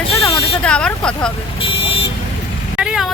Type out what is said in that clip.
এসে তোমাদের সাথে আবার কথা হবে।